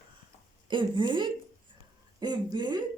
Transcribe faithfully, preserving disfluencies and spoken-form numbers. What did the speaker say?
Evet. Evet.